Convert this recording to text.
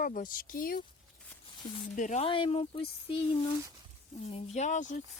Кабачків збираємо постійно, вони в'яжуться.